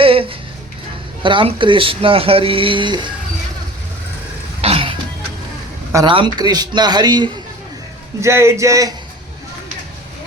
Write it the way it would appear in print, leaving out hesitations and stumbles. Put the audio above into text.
Ramakrishna Hari, Ramakrishna Hari, Jai Jai.